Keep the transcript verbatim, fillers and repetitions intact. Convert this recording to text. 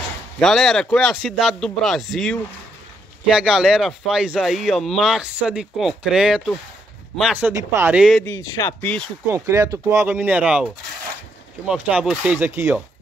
Galera, qual é a cidade do Brasil que a galera faz aí, ó, massa de concreto, massa de parede, chapisco, concreto com água mineral? Deixa eu mostrar a vocês aqui, ó.